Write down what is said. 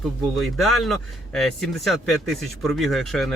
Тут було ідеально. 75 тисяч пробігу, якщо я не